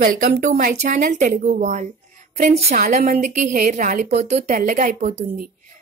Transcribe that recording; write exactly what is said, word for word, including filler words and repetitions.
Welcome to my channel Telugu wall. Friends, చాలా మందికి hair రాలిపోతూ తెల్లగా అయిపోతుంది.